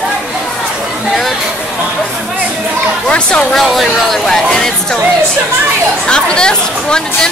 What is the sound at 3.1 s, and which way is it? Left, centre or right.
Chatter, left.